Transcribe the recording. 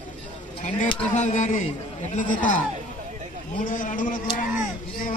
కండే ప్రసాద్ గారి ఎడ్ల జత 3000 అడుగుల దూరాన్ని.